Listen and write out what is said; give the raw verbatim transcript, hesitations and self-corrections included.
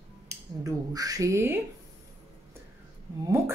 Dusché. Muck.